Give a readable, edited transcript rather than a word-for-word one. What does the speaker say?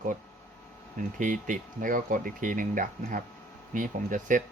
กด หนึ่งทีติดแล้วก็กดอีกทีหนึ่งดับนะครับ นี้ผมจะเซต